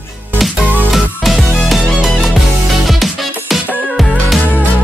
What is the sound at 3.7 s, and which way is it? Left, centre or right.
Music, right.